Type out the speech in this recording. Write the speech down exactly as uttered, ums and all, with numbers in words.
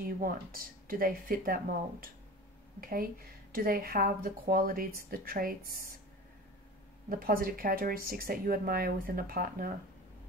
You want? Do they fit that mold? Okay? Do they have the qualities, the traits, the positive characteristics that you admire within a partner?